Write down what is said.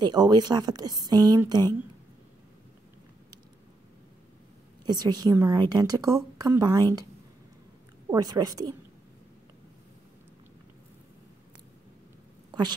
They always laugh at the same thing. Is their humor identical, combined, or thrifty? Question.